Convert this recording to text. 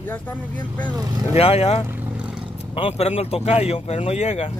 Ya estamos bien pedos. Ya, ya. Vamos esperando el tocayo, pero no llega.